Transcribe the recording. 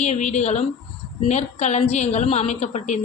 வீடுகளும் நெற்களஞ்சியங்களும் அமைக்கப்பட்டிருந்தன.